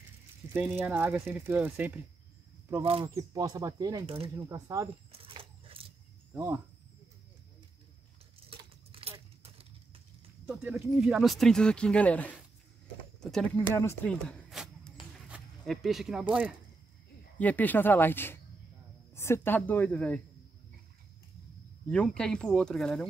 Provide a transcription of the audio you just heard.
Se tem linha na água, é sempre provável que possa bater, né? Então a gente nunca sabe. Então, ó. Tô tendo que me virar nos 30 aqui, hein, galera. Tô tendo que me virar nos 30. É peixe aqui na boia e é peixe na ultralight. Você tá doido, velho. E um quer ir pro outro, galera.